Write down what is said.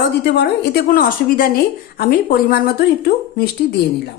দিতে পারো, এতে কোনো অসুবিধা নেই। আমি পরিমাণ মতন একটু মিষ্টি দিয়ে নিলাম।